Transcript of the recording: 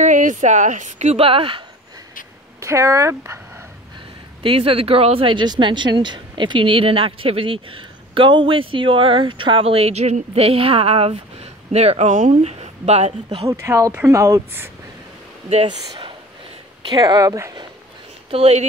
Here is Scuba Carib. These are the girls I just mentioned. If you need an activity, go with your travel agent. They have their own, but the hotel promotes this Carib. The lady